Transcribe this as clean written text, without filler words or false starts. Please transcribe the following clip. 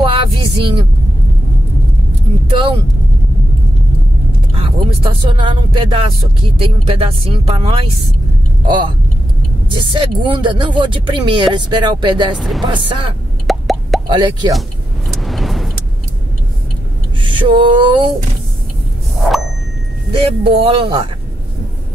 Avizinho. Então, vamos estacionar num pedaço aqui, tem um pedacinho pra nós. Ó, de segunda, não vou de primeira, esperar o pedestre passar. Olha aqui, ó. Show de bola.